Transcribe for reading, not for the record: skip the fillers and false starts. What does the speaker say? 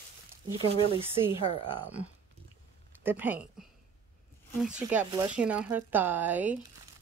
You can really see her, the paint. And she got blushing on her thigh.